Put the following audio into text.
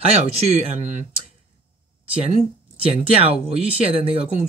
还有去剪掉我一些的那个工。